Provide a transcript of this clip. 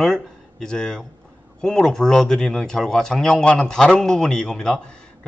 이제 홈으로 불러들이는 결과, 작년과는 다른 부분이 이겁니다.